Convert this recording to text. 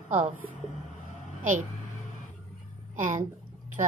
Of 8 and 12.